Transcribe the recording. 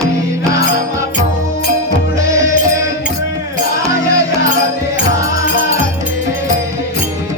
नामा पुढे काय या देहाचे.